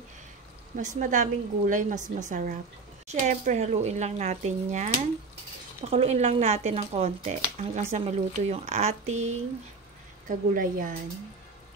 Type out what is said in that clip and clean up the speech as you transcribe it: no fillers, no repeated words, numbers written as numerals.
Mas madaming gulay, mas masarap. Siyempre, haluin lang natin yan. Pakuluin lang natin ng konti hanggang sa maluto yung ating kagulayan.